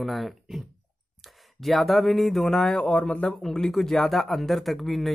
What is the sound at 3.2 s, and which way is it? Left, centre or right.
Speech, centre.